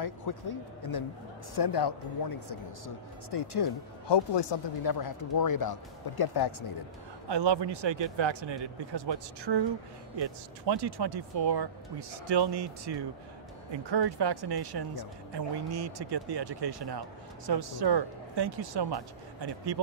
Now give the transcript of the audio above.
It quickly and then send out the warning signals. So stay tuned. Hopefully something we never have to worry about, but get vaccinated. I love when you say get vaccinated, because what's true, it's 2024, we still need to encourage vaccinations, and we need to get the education out. So, sir, thank you so much. And if people